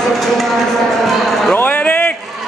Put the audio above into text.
Bra Erik!